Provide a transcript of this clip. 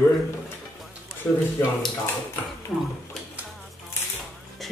吃的香，炸的。嗯。